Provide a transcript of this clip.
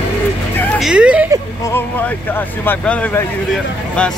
Oh my gosh, dude, my brother met you last